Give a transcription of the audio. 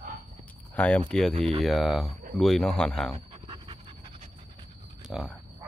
Hai em kia thì đuôi nó hoàn hảo. Rồi.